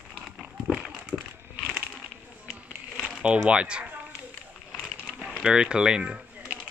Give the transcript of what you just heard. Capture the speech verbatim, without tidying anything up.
All white. Very clean.